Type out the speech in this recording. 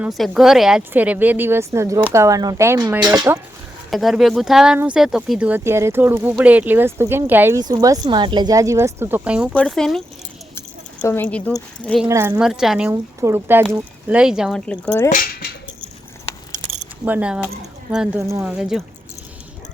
છે ઘરે. આજ ફેરે 2 દિવસનો જ રોકાવાનો ટાઈમ મળ્યો હતો. ઘર ભેગું થવાનું છે, તો કીધું અત્યારે થોડુંક ઉપડે એટલી વસ્તુ, કેમ કે આવીશું બસમાં એટલે જાજી વસ્તુ તો કંઈ ઉપડશે નહીં. તો મેં કીધું રીંગણા ને મરચાં ને એવું થોડુંક તાજું લઈ જાઉં, એટલે ઘરે બનાવવામાં વાંધો ન આવે. જો.